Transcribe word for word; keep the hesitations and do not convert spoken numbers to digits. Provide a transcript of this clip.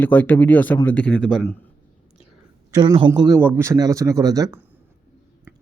কয়েকটা ভিডিও আছে, আপনারা দেখে নিতে পারেন। চলেন, হংকংয়ে ওয়ার্ক ভিসা নিয়ে আলোচনা করা যাক।